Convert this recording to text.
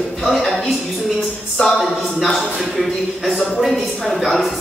Telling at least Yu Seungmin's side and these national security and supporting these kind of values is